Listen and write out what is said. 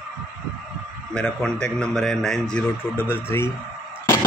मेरा contact number है 90233।